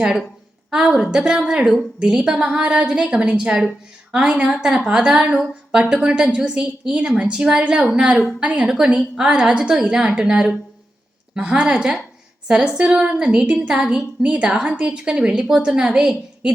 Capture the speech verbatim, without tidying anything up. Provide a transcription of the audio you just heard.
ఆ వృద్ధ బ్రాహ్మణుడు దిలీప మహారాజునే గమనించాడు. ఆయన తన పాదాలను పట్టుకొనటం చూసి ఈయన మంచివారిలా ఉన్నారు అని అనుకొని ఆ రాజుతో ఇలా అంటున్నారు. మహారాజా, సరస్సులోనున్న నీటిని తాగి నీ దాహం తీర్చుకొని వెళ్ళిపోతున్నావే.